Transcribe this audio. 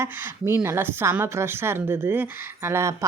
மீன் நல்லா செம ஃப்ரெஷ்ஷாக இருந்தது. நல்லா.